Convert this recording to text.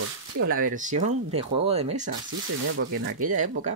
Tío, la versión de juego de mesa, sí señor, porque en aquella época.